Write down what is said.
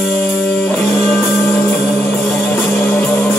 (no speech)